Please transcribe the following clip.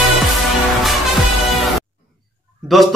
दोस्तों।